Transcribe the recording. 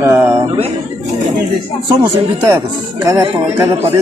Somos invitados, cada.